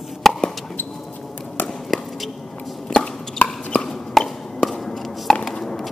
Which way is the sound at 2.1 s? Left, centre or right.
Centre.